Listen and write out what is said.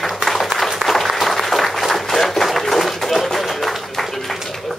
The actions of the British government.